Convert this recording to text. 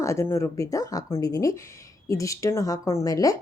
ಅದನ್ನು ರುಬ್ಬಿದ್ದು ಹಾಕ್ಕೊಂಡಿದ್ದೀನಿ. ಇದಿಷ್ಟನ್ನು ಹಾಕ್ಕೊಂಡ್ಮೇಲೆ.